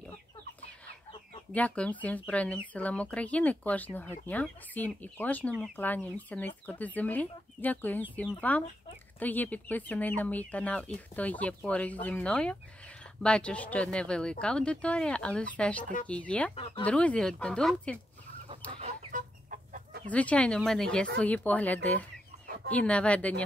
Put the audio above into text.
Дякуємо всім Збройним силам України кожного дня, всім і кожному кланяємося низько до землі. Дякуємо всім вам, хто є підписаний на мій канал і хто є поруч зі мною. Бачу, що невелика аудиторія, але все ж таки є. Друзі, однодумці. Звичайно, в мене є свої погляди і на ведення.